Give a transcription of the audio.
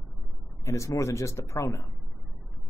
And it's more than just the pronoun.